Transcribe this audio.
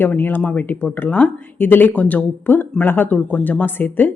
நீளமாக வெட்டி போட்டுடலாம். இதிலே கொஞ்சம் உப்பு, மிளகாத்தூள் கொஞ்சமாக சேர்த்து.